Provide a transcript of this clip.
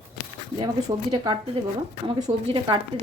দে আমাকে সবজিটা কাটতে দে বাবা, আমাকে সবজিটা কাটতে দে।